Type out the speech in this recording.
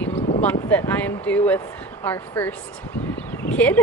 Month that I am due with our first kid.